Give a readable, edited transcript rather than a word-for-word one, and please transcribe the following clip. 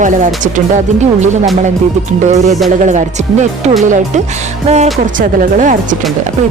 പോലെ വരച്ചിട്ടുണ്ട്. അതിന്റെ ഉള്ളിൽ നമ്മൾ എന്ത് ചെയ്തിട്ടുണ്ട്, ഒരു ഇതളുകൾ വരച്ചിട്ടുണ്ട്. ഏറ്റവും ഉള്ളിലായിട്ട് വേറെ കുറച്ച് ഇതളുകൾ വരച്ചിട്ടുണ്ട്. അപ്പോൾ